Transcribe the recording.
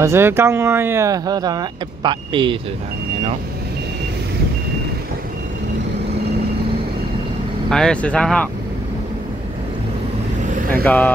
我是刚刚也喝到113年喽。8月13号，那个。